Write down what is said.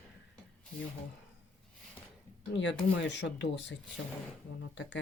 його. Ну, я думаю, що досить цього. Воно таке.